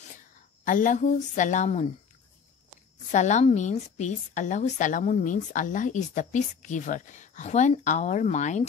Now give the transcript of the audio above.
Allahu Salamun. Salam means peace. Allahu Salamun means Allah is the peace giver. When our mind